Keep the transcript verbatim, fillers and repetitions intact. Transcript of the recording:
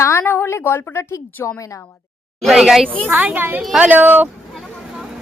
তা না হলে গল্পটা ঠিক জমে না আমাদের। Hi guys. Hello.